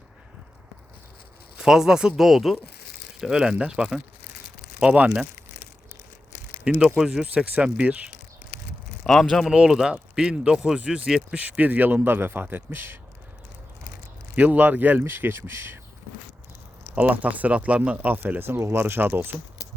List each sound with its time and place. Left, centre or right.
1.5 s speech: centre
4.8 s speech: centre
6.7 s speech: centre
9.0 s speech: centre
11.4 s speech: right
14.3 s speech: right
16.9 s speech: right